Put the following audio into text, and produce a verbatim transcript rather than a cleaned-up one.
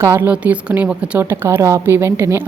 కారులో తీసుకుని ఒక చోట కారు ఆపి వెంటనే.